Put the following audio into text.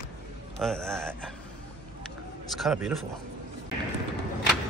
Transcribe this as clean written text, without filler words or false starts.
Look at that. It's kind of beautiful.